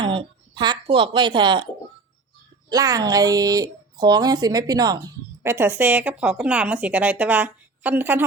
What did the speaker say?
ผักพวกไว้ถ้า ล้างไอ้ของจั่งซี้แหมพี่น้อง ไว้ถ้าแช่กับข้าวกับน้ำจั่งซี้ก็ได้ แต่ว่าคัน